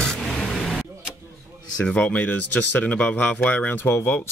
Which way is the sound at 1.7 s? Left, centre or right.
Centre.